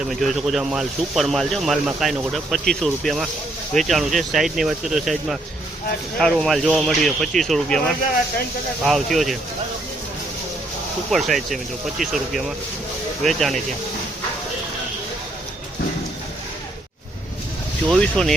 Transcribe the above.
તમે જોઈ શકો છો, આ માલ સુપર માલ છે. માલમાં કાંઈ ન ઘટે. 2500 રૂપિયામાં વેચાણું છે. સાઇઝની વાત કરીએ તો સાઇઝમાં સારો માલ જોવા મળ્યો છે. 2500 રૂપિયામાં ભાવ થયો છે. સુપર સાઇઝ છે મિત્રો, 2500 રૂપિયામાં વેચાણી છે. 2400.